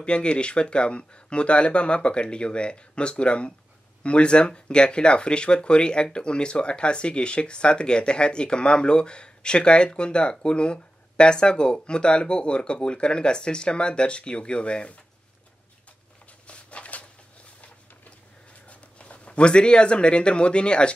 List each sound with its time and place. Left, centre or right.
0.0 s speech: left
16.4 s a sound: left
18.7 s speech: left